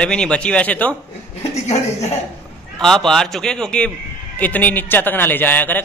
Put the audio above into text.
भी नहीं बची वैसे तो। आप हार चुके क्योंकि इतनी नीचा तक ना ले जाया करे।